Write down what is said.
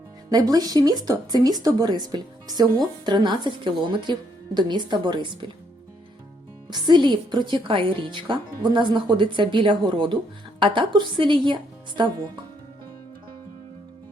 Найближче місто – це місто Бориспіль, всього 13 кілометрів до міста Бориспіль. В селі протікає річка, вона знаходиться біля городу, а також в селі є ставок.